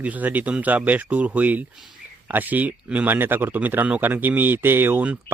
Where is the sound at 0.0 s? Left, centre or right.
Right.